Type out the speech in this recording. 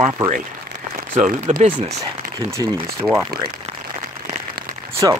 Operate so that the business continues to operate. So,